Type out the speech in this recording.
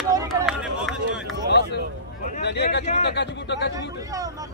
نہیں، کیچ بوٹا، کیچ بوٹا، کیچ بوٹا۔